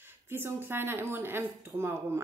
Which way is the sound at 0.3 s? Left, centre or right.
Right.